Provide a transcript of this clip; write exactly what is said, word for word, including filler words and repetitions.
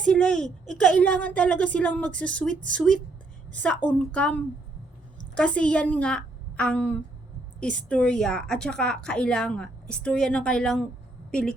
Sila eh. Eh, kailangan talaga silang magsusweet-sweet sa on-cam. Kasi yan nga ang istorya at saka kailangan, istorya ng kailang pelikula.